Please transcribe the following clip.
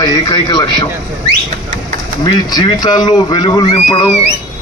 ఏకైక లక్ష్యం మీ జీవితాల్లో వెలుగులు నింపడం.